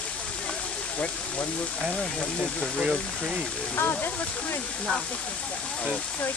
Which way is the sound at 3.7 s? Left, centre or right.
Left.